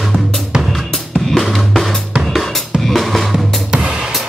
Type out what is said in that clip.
(no speech)